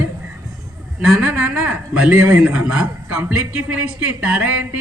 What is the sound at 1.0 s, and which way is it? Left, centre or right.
A man's voice, centre.